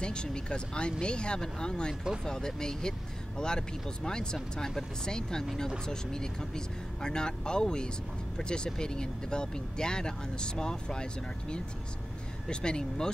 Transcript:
Distinction, because I may have an online profile that may hit a lot of people's minds sometime, but at the same time, we know that social media companies are not always participating in developing data on the small fries in our communities. They're spending most